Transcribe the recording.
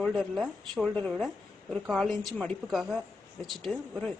ஷோல்டரை விட ஒரு 1/4 இன்ச்சு மடிப்புக்காக வச்சுட்டு ஒரு